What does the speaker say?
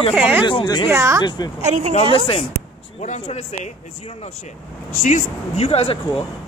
Okay. Yeah. Anything else? Now listen. What I'm trying to say is you don't know shit. You guys are cool.